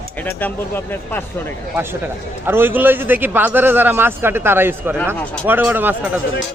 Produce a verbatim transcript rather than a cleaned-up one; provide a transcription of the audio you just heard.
এটার দাম পড়বো আপনার পাঁচশো টাকা। পাঁচশো টাকা। আর ওইগুলো যে দেখি বাজারে যারা মাছ কাটে তারা ইউজ করে না, বড় বড় মাছ কাটার জন্য।